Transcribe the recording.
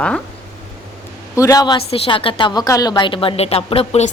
పురావస్తు శాఖ తవ్వకాల్లో బయటపడ్డేటప్పుడప్పుడు.